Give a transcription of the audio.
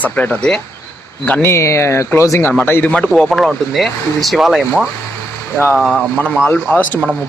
Separate అది. ఇంకా అన్నీ క్లోజింగ్ అనమాట. ఇది మటుకు ఓపెన్లో ఉంటుంది. ఇది శివాలయము. మనం ఆల్మోస్ట్ మనము.